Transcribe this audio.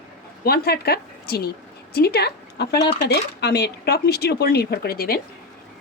1/3 cup চিনি। চিনিটা আপনারা আপনাদের আমের টক মিষ্টির উপর নির্ভর করে দেবেন।